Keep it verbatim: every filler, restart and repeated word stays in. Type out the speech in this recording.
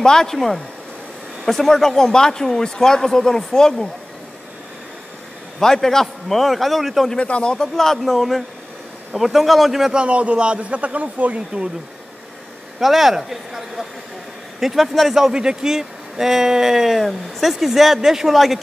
Kombat, mano. Vai ser Mortal Kombat, o Scorpion soltando fogo. Vai pegar... Mano, cadê o litrão de metanol? Tá do lado não, né? Eu botei um galão de metanol do lado, esse cara tacando fogo em tudo. Galera, a gente vai finalizar o vídeo aqui. É... Se vocês quiserem, deixa o like aqui.